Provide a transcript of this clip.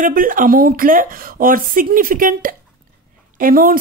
அமௌண்ட்ல R significant amount.